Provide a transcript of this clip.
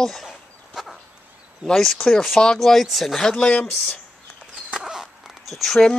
Nice clear fog lights and headlamps. The trim